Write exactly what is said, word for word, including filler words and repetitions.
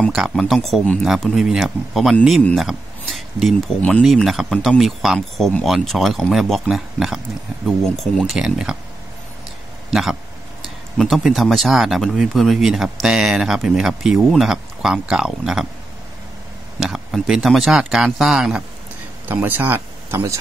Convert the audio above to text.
ำกับมันต้องคมนะครับเพื่อนๆพี่นะครับเพราะมันนิ่มนะครับ ดินผงมันนิ่มนะครับมันต้องมีความคมอ่อนช้อยของแม่บล็อกนะนะครับดูวงคงวงแขนไหมครับ นะครับ มันต้องเป็นธรรมชาตินะเพื่อนๆเพื่อนพี่นะครับแต่นะครับเห็นไหมครับผิวนะครับความเก่านะครับ นะครับมันเป็นธรรมชาติการสร้างนะครับ ธรรมชาติธรรมชาติ